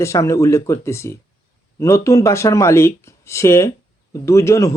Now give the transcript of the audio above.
সামনে উল্লেখ করতেছি। নতুন বাসার মালিক সে দুজন।